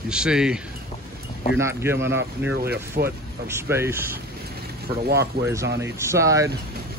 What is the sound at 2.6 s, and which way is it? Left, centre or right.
Speech, right.